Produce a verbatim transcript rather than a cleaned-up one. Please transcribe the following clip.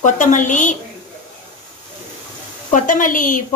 கொத்தமல்லி கொத்தமல்லி.